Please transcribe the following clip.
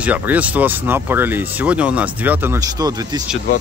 Друзья, приветствую вас на Паралии. Сегодня у нас 9.06.2020.